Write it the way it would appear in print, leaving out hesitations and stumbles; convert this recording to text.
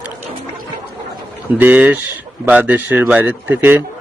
দেশ বা দেশের বাইরের থেকে।